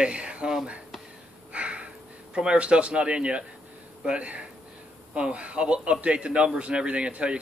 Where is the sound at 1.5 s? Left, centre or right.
Right.